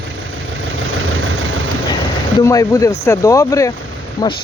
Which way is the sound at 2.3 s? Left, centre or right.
Centre.